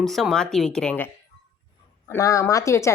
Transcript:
நிமிஷம் மாற்றி வைக்கிறேங்க. நான் மாற்றி வச்ச.